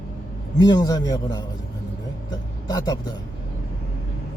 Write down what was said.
민영삼이하고 나와가지고 봤는데 따따보다.